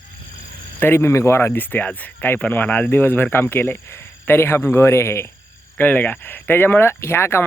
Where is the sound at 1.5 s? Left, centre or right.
Left.